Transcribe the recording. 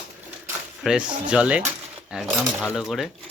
Fresh জলে একদম ভালো করে।